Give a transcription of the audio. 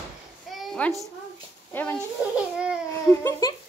वंश, ए वंश।